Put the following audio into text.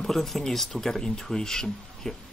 Important thing is to get the intuition here.